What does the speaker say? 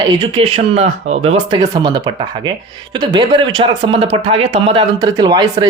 Education ವ್ಯವಸ್ಥೆಗೆ ಸಂಬಂಧಪಟ್ಟ ಹಾಗೆ, ಜೊತೆಗೆ ಬೇರೆ ಬೇರೆ ವಿಚಾರಕ್ಕೆ ಸಂಬಂಧಪಟ್ಟ ಹಾಗೆ ತಮ್ಮದೇ ಆದಂಥ ರೀತಿಯಲ್ಲಿ ವಾಯ್ಸ್.